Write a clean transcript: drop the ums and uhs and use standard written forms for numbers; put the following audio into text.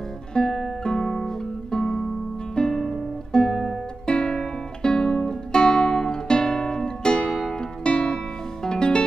(no speech)